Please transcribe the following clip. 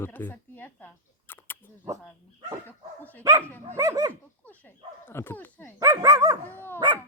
Красопета. Дуже гарно. Все, кушай, кушай, моя девочка, кушай, А ти кушай. Да.